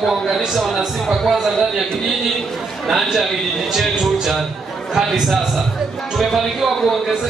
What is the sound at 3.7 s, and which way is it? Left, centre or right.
Speech, centre.